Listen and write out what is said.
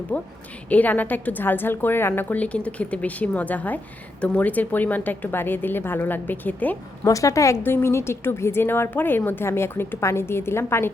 এই রান্নাটা একটু ঝাল ঝাল করে রান্না করলে কিন্তু খেতে বেশি মজা হয়। তো মরিচের পরিমাণটা একটু বাড়িয়ে দিলে ভালো লাগবে খেতে। মশলাটা 1-2 মিনিট একটু ভেজে নেওয়ার পরে এর মধ্যে আমি এখন একটু পানি দিয়ে দিলাম। পানি।